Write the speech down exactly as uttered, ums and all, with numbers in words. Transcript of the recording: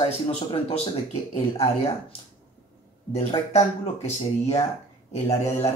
A decir nosotros entonces de que el área del rectángulo, que sería el área de la